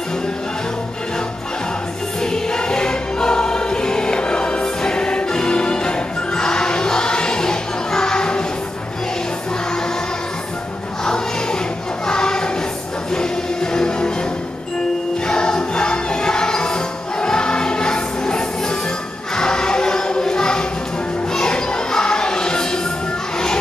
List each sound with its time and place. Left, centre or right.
2.2 s music: centre
12.1 s choir: centre
13.1 s music: centre
15.2 s music: centre
19.3 s choir: centre
21.3 s music: centre